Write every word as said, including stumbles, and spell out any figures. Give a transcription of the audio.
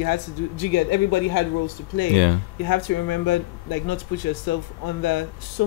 You had to do, do you get, everybody had roles to play. Yeah. You have to remember, like, not to put yourself under so